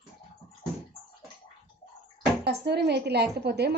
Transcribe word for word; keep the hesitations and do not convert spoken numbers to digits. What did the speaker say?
కస్తూరి మేతి లేకపోతే.